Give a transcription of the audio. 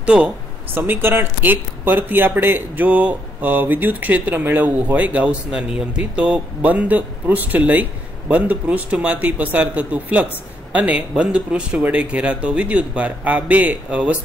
તો સમીકરણ 1 પરથી આપણે જો વિદ્યુત ક્ષેત્ર મેળવવું હોય ગાઉસના નિયમથી, તો બંધ પૃષ્ઠ લઈ બંધ પૃષ્ઠમાંથી પસાર થતું ફ્લક્સ અને બંધ પૃષ્ઠ વડે ઘેરાતો વિદ્યુત ભાર, આ બે વસ્તુ.